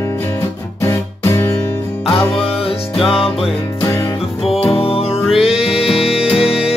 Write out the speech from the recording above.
I was stumbling through the forest.